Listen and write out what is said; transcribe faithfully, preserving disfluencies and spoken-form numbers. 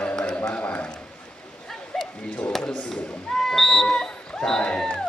อะไรมากมาย มีโชว์เครื่องเสียงจากรถ ใช่